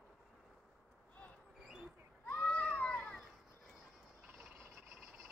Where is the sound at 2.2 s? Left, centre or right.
Left.